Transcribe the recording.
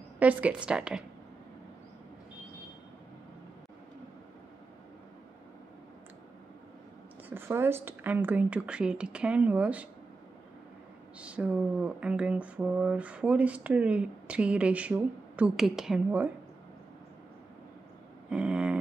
Let's get started. So first I'm going to create a canvas. So I'm going for 4:3 ratio 2K canvas, and